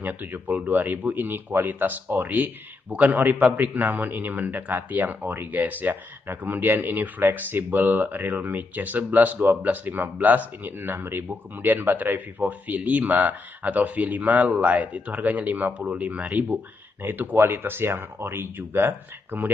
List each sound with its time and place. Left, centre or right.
0.0 s speech: right